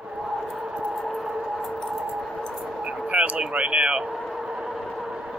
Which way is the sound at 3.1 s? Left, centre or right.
Right.